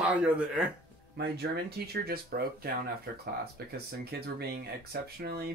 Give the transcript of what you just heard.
While you're there. My German teacher just broke down after class because some kids were being exceptionally